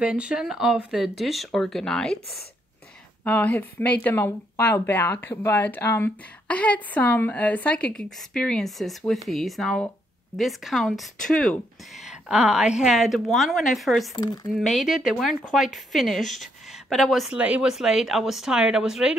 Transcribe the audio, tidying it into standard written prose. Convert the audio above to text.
Invention of the dish orgonites. I have made them a while back, but I had some psychic experiences with these. Now, this counts too. I had one when I first made it. They weren't quite finished, but I was late. It was late. I was tired. I was ready.